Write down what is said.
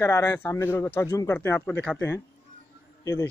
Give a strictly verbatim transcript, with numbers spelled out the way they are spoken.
कर आ रहे हैं सामने, जो थोड़ा जूम करते हैं आपको दिखाते हैं। ये देखिए।